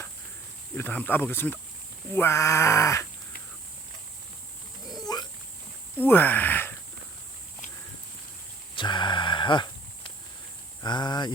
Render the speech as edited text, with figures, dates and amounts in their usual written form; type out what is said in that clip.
일단 한번 따보겠습니다. 우와, 우와, 우와. 자, 아.